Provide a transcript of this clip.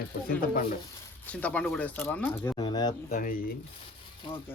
ఇప్పుడు చింతపండు. చింతపండు కూడా వేస్తారా అన్న? అది. ఓకే.